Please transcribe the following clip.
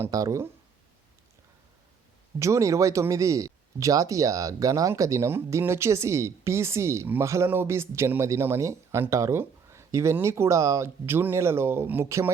అంటారు. జూన్ 29 జాతీయ గణాంక దినం. దీన్ని వచ్చేసి పిసి మహలనోబిస్ జన్మదినం అని అంటారు. ఇవన్నీ కూడా జూన్ నెలలో ముఖ్యమైన.